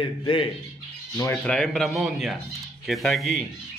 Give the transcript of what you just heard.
De nuestra hembra moña, que está aquí.